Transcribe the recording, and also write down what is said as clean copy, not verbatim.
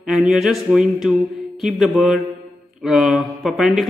and you're just going to keep the burr perpendicular.